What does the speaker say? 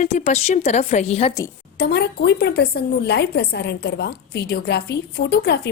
થી પશ્ચિમ તરફ રહી હતી. તમારા કોઈ પણ પ્રસંગનું લાઈવ પ્રસારણ કરવા, વિડીયોગ્રાફી, ફોટોગ્રાફી.